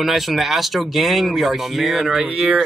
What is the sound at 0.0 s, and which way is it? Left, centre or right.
Speech, centre.